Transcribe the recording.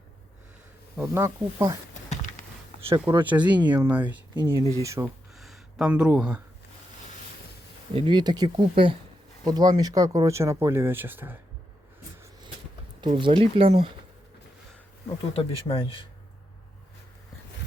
Одна купа. Ще, коротше, з інієм навіть. Іній не зійшов. Там друга. І дві такі купи по два мішка, коротше, на полі вичистили. Тут заліплено. Ну, тут більш-менш.